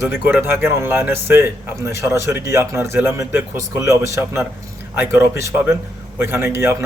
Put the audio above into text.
যদি করে থাকেন অনলাইনে সে আপনি সরাসরি গিয়ে আপনার জেলার মধ্যে খোঁজ করলে অবশ্যই আপনার আয়কর অফিস পাবেন। ওইখানে গিয়ে আপনার।